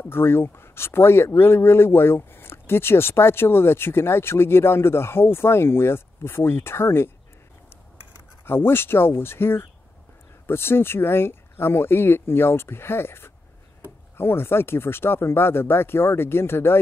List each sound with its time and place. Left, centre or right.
0.1 s speech: left
8.5 s speech: left